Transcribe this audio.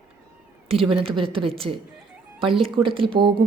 തിരുവനന്തപുരത്ത് വെച്ച് പള്ളിക്കൂടത്തിൽ പോകും.